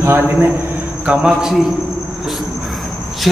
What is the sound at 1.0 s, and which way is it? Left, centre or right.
Speech, centre.